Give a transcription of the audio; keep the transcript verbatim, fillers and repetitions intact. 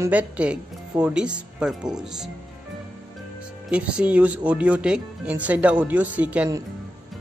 Embed tag for this purpose. If she use audio tag, inside the audio she can.